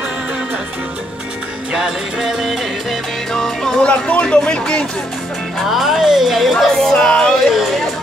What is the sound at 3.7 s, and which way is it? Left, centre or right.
Speech, left.